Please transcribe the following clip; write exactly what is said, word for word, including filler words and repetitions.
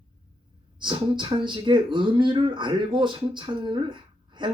성찬식의 의미를 알고 성찬을.